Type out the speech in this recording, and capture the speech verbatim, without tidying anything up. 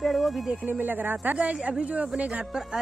पेड़ वो भी देखने में लग रहा था। गाइस अभी जो अपने घर पर।